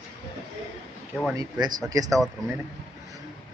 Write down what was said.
Qué bonito eso. Aquí está otro, miren.